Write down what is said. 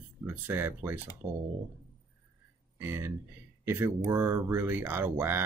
Let's say I place a hole, and if it were really out of whack